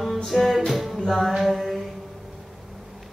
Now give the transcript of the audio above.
เช่นไร